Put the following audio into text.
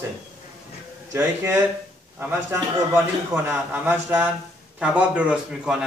جایی که همش دارن قربانی می‌کنن، همش دارن کباب درست می‌کنن.